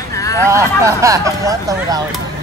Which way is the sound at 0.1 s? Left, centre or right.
Centre.